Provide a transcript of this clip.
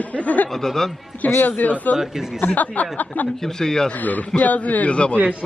Adadan. Kimi yazıyorsun? Herkes gitsin. Kimseyi yazmıyorum. Yazmıyorum. Yazamadım.